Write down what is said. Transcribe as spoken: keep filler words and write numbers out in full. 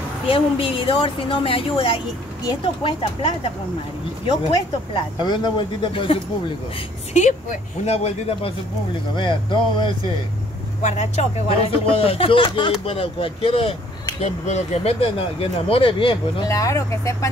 Si es un vividor, si no me ayuda. Y, y esto cuesta plata, pues, Mario. Yo cuesto plata. A ver, una vueltita para su público. Sí, pues. Una vueltita para su público, vea, todo ese. Guardachoque, guardachoque. Todo ese guardachoque y para cualquiera que, pero que mete, que enamore bien, pues, ¿no? Claro, que sepa.